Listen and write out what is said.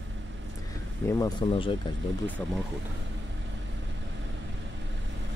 Nie ma co narzekać, dobry samochód.